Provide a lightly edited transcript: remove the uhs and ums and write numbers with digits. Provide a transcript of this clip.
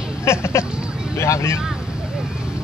ដូចហាភ្លៀង។